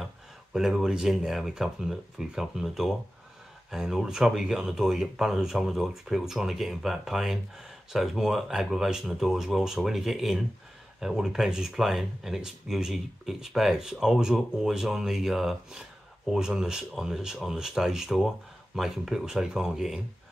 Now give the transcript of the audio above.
When everybody's in there, we come from the door, and all the trouble you get on the door, you get bundles of trouble on the door, people trying to get in without paying. So it's more aggravation on the door as well. So when you get in, it all depends who's playing, and it's usually bad. I was always on the stage door, making people so they can't get in.